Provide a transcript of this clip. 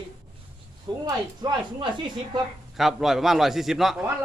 สูง100สูง140ครับ ครับร้อยประมาณ140เนาะ ประมาณ